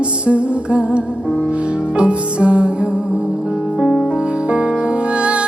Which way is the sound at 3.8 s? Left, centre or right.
Centre.